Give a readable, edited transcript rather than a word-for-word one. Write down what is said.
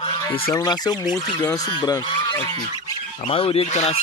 Esse ano nasceu muito ganso branco aqui. A maioria que está nascendo.